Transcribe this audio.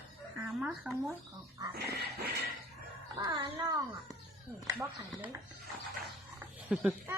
หามาขโมยของอาบ มาน้องอ่ะ บ่ไข่เลย